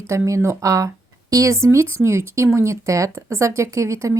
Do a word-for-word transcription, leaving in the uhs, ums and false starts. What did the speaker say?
Вітаміну А і зміцнюють імунітет завдяки вітаміну.